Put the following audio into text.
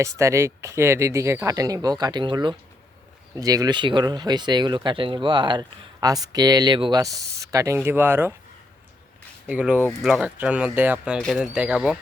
22 তারিখের দিকে কাটে নিব কাটিংগুলো, যেগুলো শিকড় হয়েছে এগুলো কাটে নিব। আর আজকে লেবু গাছ কাটিং দিব আরও, এগুলো ব্লগ একটার মধ্যে আপনাদেরকে দেখাবো।